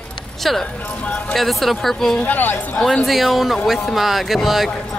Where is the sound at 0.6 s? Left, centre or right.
Left.